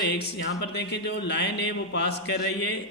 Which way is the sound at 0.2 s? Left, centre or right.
Left.